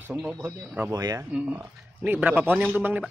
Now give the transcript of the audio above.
Langsung roboh dia. Roboh ya. Ini berapa pohon yang tumbang nih, Pak?